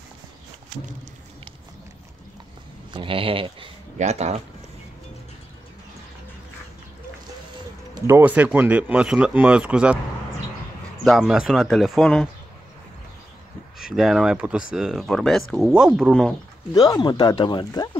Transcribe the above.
Gata. 2 secunde, mă scuzați. Da, mi-a sunat telefonul și de-aia n-am mai putut să vorbesc. Wow, Bruno! Da, mă, tata, mă, da.